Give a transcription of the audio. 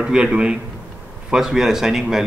We are doing, first we are assigning value.